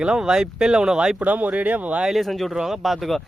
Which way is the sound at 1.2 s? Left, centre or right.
Right.